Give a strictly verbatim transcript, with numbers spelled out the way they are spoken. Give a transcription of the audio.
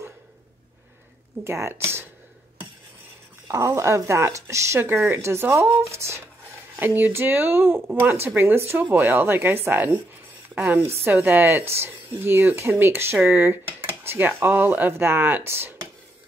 Get all of that sugar dissolved. And you do want to bring this to a boil, like I said, um, so that you can make sure to get all of that.